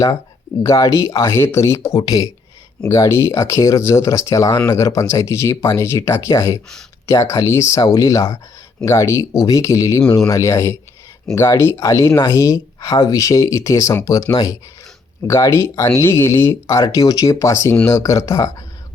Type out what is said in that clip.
गाडी आहे तरी कोठे? गाडी अखेर जत रस्त्याला नगरपंचायतीची पाण्याची टाकी आहे, त्याखाली सावलीला गाडी उभी केलेली मिळून आली आहे. गाडी आली नाही हा विषय इथे संपत नाही. गाडी आणली गेली RTOचे पासिंग न करता.